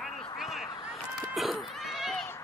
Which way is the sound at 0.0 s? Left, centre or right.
Centre.